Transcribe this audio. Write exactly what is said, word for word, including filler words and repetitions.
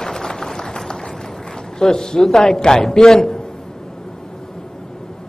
所以时代改变。